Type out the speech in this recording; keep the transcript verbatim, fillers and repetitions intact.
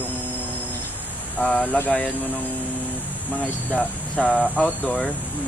Yung ah, lagayan mo ng mga isda sa outdoor.